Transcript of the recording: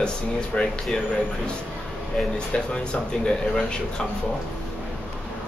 The singing is very clear, very crisp, and it's definitely something that everyone should come for.